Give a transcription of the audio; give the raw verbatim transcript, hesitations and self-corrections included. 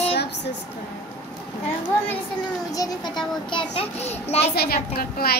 Subscribe. वो मेरे से मुझे नहीं पता वो क्या है। लाइक।